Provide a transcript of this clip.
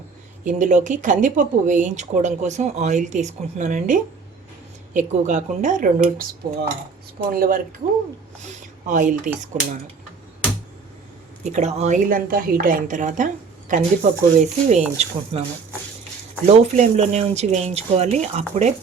ఇందులోకి కందిపప్పు వేయించుకోవడం కోసం ఆయిల్ తీసుకుంటున్నానండి. ఎక్కువ కాకుండా 2 స్పూన్ల వరకు ఆయిల్ తీసుకున్నాను. ఇక్కడ ఆయిల్ అంతా హీట్ అయిన తర్వాత కందిపప్పు వేసి వేయించుకుంటున్నాను. లో ఫ్లేమ్లోనే ఉంచి వేయించుకోవాలి, అప్పుడే.